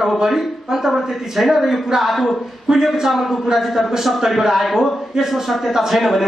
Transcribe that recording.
हो बढी, अन्तबाट त्यति छैन। र यो कुरा आएको कुहिएको चामलको कुरा चाहिँ तपाईँको सप्तरीबाट आएको हो, यसमा सत्यता छैन भन्ने।